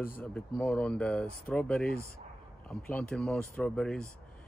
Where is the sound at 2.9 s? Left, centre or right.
Centre.